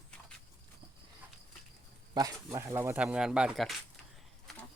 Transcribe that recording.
ไปมาเรามาทำงานบ้านกัน